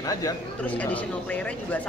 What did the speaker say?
Aja. Terus additional player-nya juga.